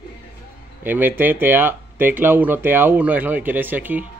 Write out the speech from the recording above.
MTTA, tecla 1, TA1 es lo que quiere decir aquí.